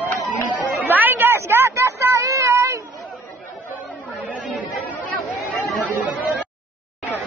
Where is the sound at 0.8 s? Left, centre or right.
Right.